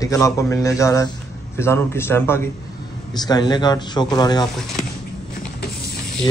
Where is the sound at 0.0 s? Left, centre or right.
Centre.